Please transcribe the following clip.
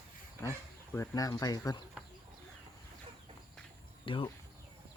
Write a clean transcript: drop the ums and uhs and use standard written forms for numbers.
เอาเปิดน้ำไปก่อน เดี๋ยว